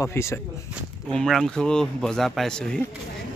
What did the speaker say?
Office হয়। উমৰাংচু বজাৰ পাইছোঁহি।